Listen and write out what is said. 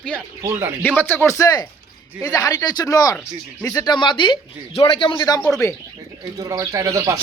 Full running. ডিম বাচ্চা করছে। এই যে হাড়িটা হচ্ছে নর, নিচেরটা মাদি। জোড়া কেমন কি দাম পড়বে? এই জোড়াটা ভাই 4500।